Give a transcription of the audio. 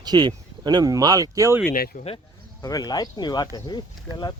અને માલ કેળવી નાખ્યો હે. હવે લાઇટની વાત હે. પહેલાં.